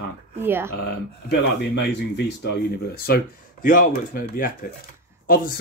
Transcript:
Yeah. A bit like the amazing V-Star universe. So the artwork's meant to be epic. Obviously,